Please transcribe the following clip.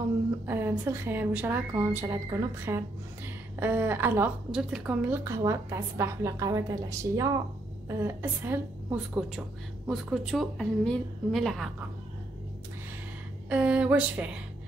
مساء الخير، واش راكم؟ ان شاء الله تكونوا بخير. Alors جبت لكم القهوة تاع الصباح ولا قهوة تاع العشية. أسهل موسكوتشو، موسكوتشو الملعقه. واش فيه؟